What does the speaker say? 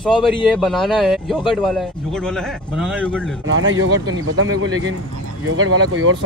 Strawberry है, बनाना है, yogurt वाला है। योगर्ट वाला है? बनाना योगर्ट ले लो। बनाना योगर्ट तो नहीं पता मेरे को, लेकिन योगर्ट वाला कोई और।